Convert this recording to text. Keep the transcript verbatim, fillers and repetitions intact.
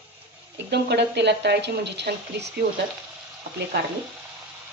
एकदम कडक तेलात तळायचे म्हणजे छान क्रिस्पी होतात आपले कारले.